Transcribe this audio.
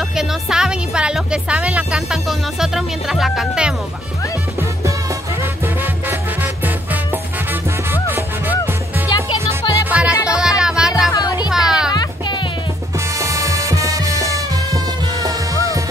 Los que no saben y para los que saben la cantan con nosotros mientras la cantemos, va. Ya que no podemos para toda la barra bruja.